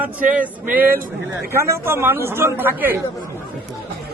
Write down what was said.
আছে, স্মেল, এখানেও তো মানুষজন থাকে।